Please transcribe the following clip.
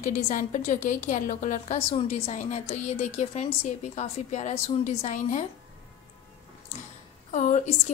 के डिज़ाइन पर, जो कि एक येलो कलर का सूट डिज़ाइन है। तो ये देखिए फ्रेंड्स, ये भी काफ़ी प्यारा सूट डिज़ाइन है। और इसके